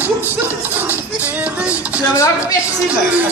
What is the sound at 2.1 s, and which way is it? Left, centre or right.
Speech, left.